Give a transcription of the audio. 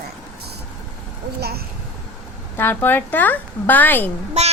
তারপরটা বাইন।